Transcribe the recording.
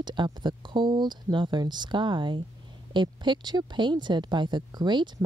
Up the cold northern sky, a picture painted by the great.